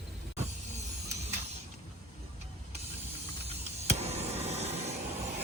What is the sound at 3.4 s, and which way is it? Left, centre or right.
Vehicle, centre.